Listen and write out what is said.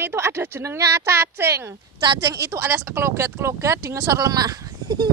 Itu ada jenengnya cacing. Cacing itu alias kloget-kloget di ngesor lemah.